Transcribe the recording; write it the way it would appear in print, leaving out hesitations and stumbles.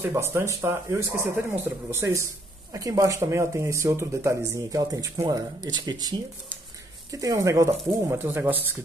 Gostei bastante, tá? Eu esqueci até de mostrar pra vocês. Aqui embaixo também ela tem esse outro detalhezinho aqui, ela tem tipo uma etiquetinha, que tem uns negócios da Puma, tem uns negócios escritos.